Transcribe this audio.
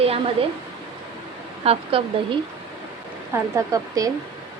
यामध्ये half cup दही, अर्धा कप तेल.